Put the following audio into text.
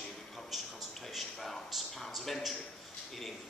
Year we published a consultation about powers of entry in England.